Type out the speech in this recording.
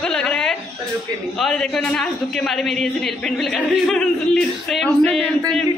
लग रहा है। और देखो इन्होंने आज दुख के मारे मेरी ऐसे नेल पेंट भी लगा दी। सेम। हमने नेल पेंट की।